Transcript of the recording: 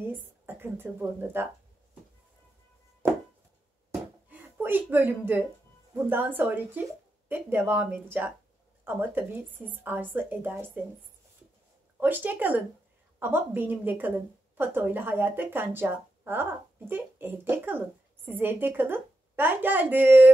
Akıntı Burnu'da. Bu ilk bölümdü. Bundan sonraki de devam edeceğim. Ama tabii siz arzu ederseniz. Hoşça kalın. Ama benimle kalın. Fato ile Hayatta Kanca. Ha, bir de evde kalın. Siz evde kalın. Ben geldim.